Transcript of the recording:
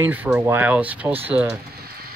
For a while. It's supposed to.